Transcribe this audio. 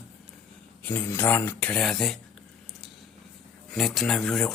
இன்னைக்கு ட்ரான் கிடையாது. நேற்று நான் வீடியோ.